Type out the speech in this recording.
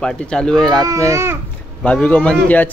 Party चालू है रात में। भाभी को मन किया।